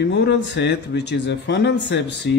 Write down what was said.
Femoral sheath, which is a funnel shaped sheath.